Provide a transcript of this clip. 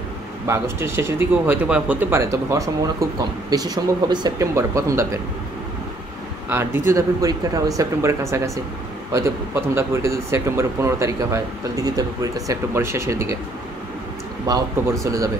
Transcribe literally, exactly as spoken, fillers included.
বা আগস্টের শেষের দিকেও হয়তো বা হতে পারে, তবে হওয়ার সম্ভাবনা খুব কম। বেশি সম্ভব হবে সেপ্টেম্বরে প্রথম ধাপের, আর দ্বিতীয় ধাপের পরীক্ষাটা ওই সেপ্টেম্বরের কাছাকাছি। হয়তো প্রথম ধাপের পরীক্ষা যদি সেপ্টেম্বরের পনেরো তারিখে হয়, তাহলে দ্বিতীয় ধাপের পরীক্ষা সেপ্টেম্বরের শেষের দিকে বা অক্টোবরে চলে যাবে।